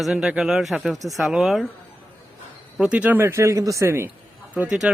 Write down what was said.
Magenta colour, সাথে হচ্ছে salwar. প্রতিটার material কিন্তু সেমই, প্রতিটার।